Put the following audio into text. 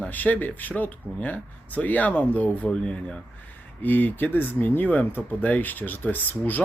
Na siebie w środku, nie? Co ja mam do uwolnienia. I kiedy zmieniłem to podejście, że to jest służące,